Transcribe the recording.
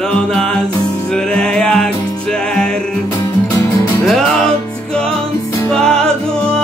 Co nas żre jak czerw. Odkąd spadło.